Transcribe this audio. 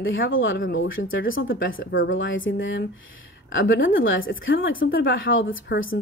They have a lot of emotions. They're just not the best at verbalizing them. But nonetheless, it's kind of like something about how this person